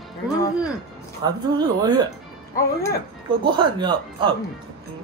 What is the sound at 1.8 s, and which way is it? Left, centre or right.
Speech, centre.